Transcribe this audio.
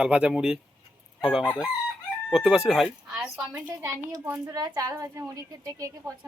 চাল ভাজা মুড়ি হবে আমাদের, প্রত্যেক বছরই হয়। আর কমেন্টে জানিয়ে বন্ধুরা চাল ভাজা মুড়ি খেতে কে কে পছন্দ।